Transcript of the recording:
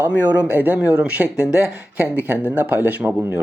Yapamıyorum, edemiyorum şeklinde kendi kendine paylaşıma bulunuyor.